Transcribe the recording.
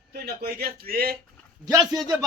তুই না কই গেছলি? গেছি যে।